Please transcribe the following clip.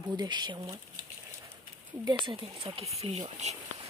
Vou deixar uma dessa dentro, só que filhote.